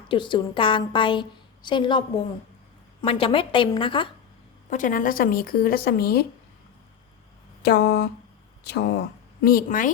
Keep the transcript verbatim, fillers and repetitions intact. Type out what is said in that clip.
จุดศูนย์กลางไปเส้นรอบวง มันจะไม่เต็มนะคะ เพราะฉะนั้นรัศมีคือรัศมี จอ ชอ มีอีกไหม?